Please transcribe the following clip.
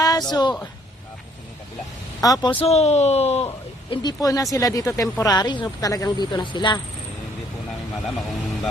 So, Tapos yung kabila. Opo, so hindi po na sila dito temporary, so talagang dito na sila. Eh, hindi po namin malaman kung.